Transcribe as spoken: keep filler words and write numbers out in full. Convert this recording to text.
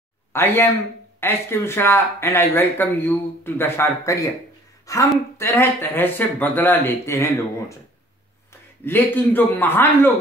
I am S K Mishra and I welcome you to the Sharp Career. हम तरह तरह से बदला लेते हैं लोगों से, लेकिन जो महान लोग।